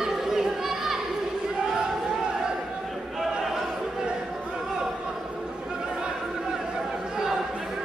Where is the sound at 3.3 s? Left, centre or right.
Centre.